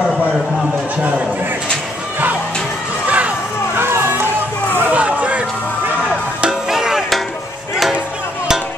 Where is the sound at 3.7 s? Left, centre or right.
Right.